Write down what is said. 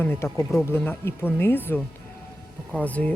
Так оброблена і понизу, показую.